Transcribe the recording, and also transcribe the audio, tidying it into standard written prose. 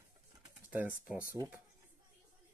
W ten sposób.